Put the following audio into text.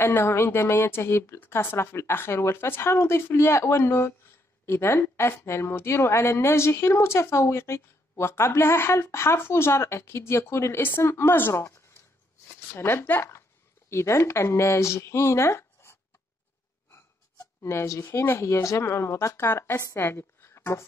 أنه عندما ينتهي بالكسرة في الأخير والفتحة نضيف الياء والنون. إذن أثنى المدير على الناجح المتفوق، وقبلها حرف جر، أكيد يكون الاسم مجرور. سنبدأ. إذن الناجحين، ناجحين هي جمع المذكر السالم.